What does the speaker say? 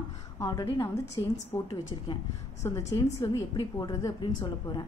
Already நான் வந்து chains போட்டு வச்சுருக்கேன். ஸோ அந்த செயின்ஸில் வந்து எப்படி போடுறது அப்படின்னு சொல்ல போகிறேன்.